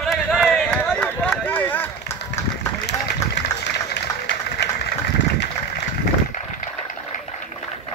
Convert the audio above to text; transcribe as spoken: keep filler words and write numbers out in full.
Dai,